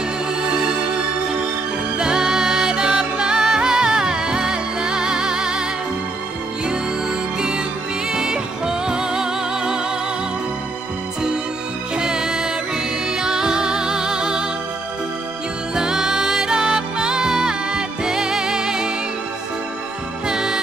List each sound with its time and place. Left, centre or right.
0.4 s music: centre
2.0 s music: centre
7.3 s music: centre
12.0 s music: centre
15.7 s music: centre
20.2 s music: centre